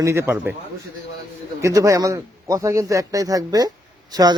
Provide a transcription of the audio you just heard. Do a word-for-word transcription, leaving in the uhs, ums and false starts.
নিতে পারবে। বসে থেকে বানিয়ে নিতে পারবে। কিন্তু ভাই, আমাদের কথা কিন্তু একটাই থাকবে, ছয়।